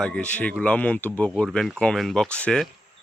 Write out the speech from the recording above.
লাগে সেগুলো মন্তব্য করবেন কমেন্ট বক্সে।